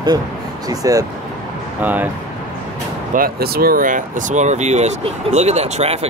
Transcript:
She said hi. But this is where we're at. This is what our view is. Look at that traffic.